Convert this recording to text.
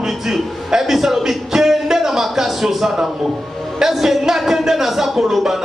Lui dire, ayebisi, alobi: kende na makasi oza Nango. Eske nga te nde naza koloba?